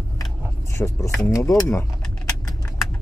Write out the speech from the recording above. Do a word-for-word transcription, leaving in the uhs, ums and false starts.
Сейчас просто неудобно.